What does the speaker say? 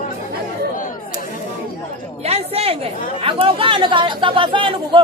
Ya Nsenge, ako kana ka kavana ko.